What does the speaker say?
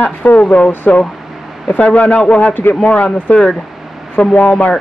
Not full though, so if I run out, we'll have to get more on the 3rd from Walmart.